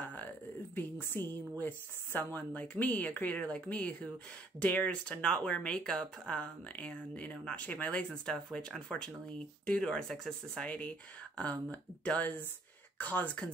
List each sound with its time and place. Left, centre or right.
0.0 s a sound: left
0.7 s speech: left; by 10.7 s centre
11.7 s speech: left